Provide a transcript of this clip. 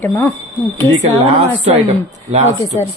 ఇది last item, last. Sir.